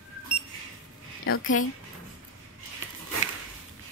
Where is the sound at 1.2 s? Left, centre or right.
Left.